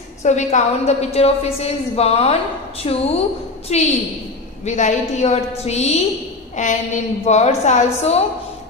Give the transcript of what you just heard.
So we count the picture of fishes 1, 2, 3. We write here 3, and in words also.